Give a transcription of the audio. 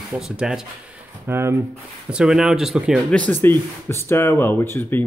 Lots of dead. And so we're now just looking at, this is the stairwell, which has been